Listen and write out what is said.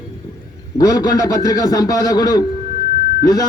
గోల్కొండ పత్రికా సంపాదకుడు, నిజాం.